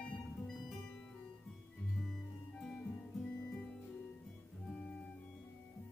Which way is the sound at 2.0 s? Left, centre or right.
Centre.